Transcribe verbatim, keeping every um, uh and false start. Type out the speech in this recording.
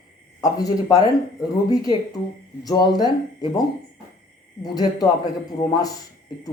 আপনি যদি পারেন রবিকে একটু জল দেন এবং বুধের তো আপনাকে পুরো মাস একটু।